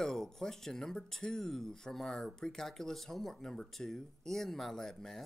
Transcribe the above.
Question number 2 from our pre-calculus homework number 2 in MyLab Math.